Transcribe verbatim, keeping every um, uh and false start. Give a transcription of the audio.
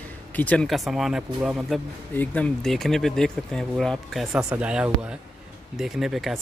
Kitchen का सामान है पूरा, मतलब एकदम देखने पे देख सकते हैं पूरा आप कैसा सजाया हुआ है, देखने पे कैसा।